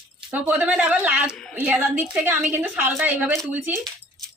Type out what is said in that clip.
তো প্রথমে দেখো লেজার দিক থেকে আমি কিন্তু শালটা এইভাবে তুলছি।